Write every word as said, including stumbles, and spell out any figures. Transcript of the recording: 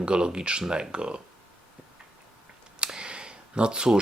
Laryngologicznego. No cóż,